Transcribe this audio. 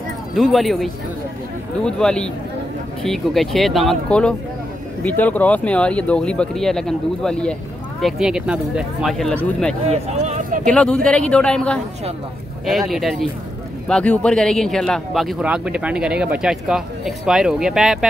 दूध वाली हो गई, दूध वाली ठीक हो गया। 6 दांत खोलो, बीतल क्रॉस में और ये दोगली बकरी है लेकिन दूध वाली है। देखते हैं कितना दूध है। माशाल्लाह दूध में अच्छी है। किलो दूध करेगी 2 टाइम का? 1 लीटर जी। बाकी ऊपर करेगी इंशाल्लाह, बाकी खुराक पे डिपेंड करेगा। बच्चा इसका एक्सपायर हो गया।